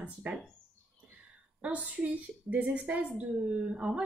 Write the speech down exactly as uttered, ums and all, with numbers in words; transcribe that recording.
Principal. On suit des espèces de... Alors moi,